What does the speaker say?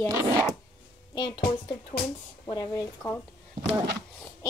And Toyster Twins, whatever it's called. But.